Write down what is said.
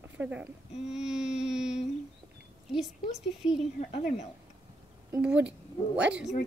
For them. You're supposed to be feeding her other milk. What? What? You're